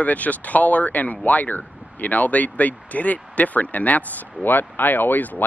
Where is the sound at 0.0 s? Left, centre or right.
Left.